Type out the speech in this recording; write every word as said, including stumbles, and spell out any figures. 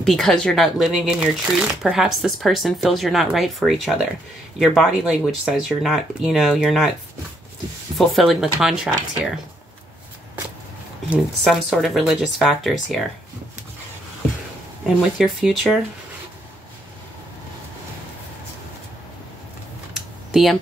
Because you're not living in your truth, perhaps this person feels you're not right for each other. Your body language says you're not, you know, you're not fulfilling the contract here. Some sort of religious factors here. And with your future, the